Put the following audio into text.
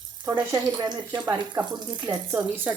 थोड्याशा हिरव्या मिरच्या बारीक कापून घेतल्या चवीसाठी.